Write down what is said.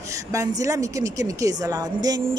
Banzela mike mike mike ezalaka ndenge.